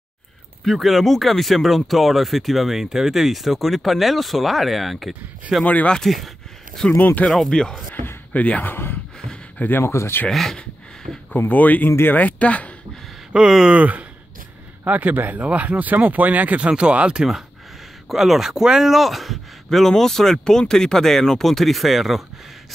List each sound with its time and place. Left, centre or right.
0.7 s speech: centre
7.0 s speech: left
7.4 s speech: centre
7.9 s speech: left
8.3 s speech: left
8.6 s speech: left
10.3 s speech: centre
11.3 s speech: left
13.3 s speech: right
14.9 s speech: right
16.7 s speech: right
18.1 s speech: centre